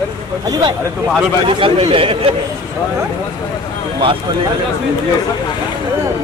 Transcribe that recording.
अली भाई। अरे तुम। मास्क।